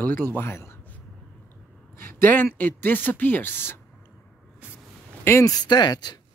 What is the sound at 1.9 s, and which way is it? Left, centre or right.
A man's voice, left.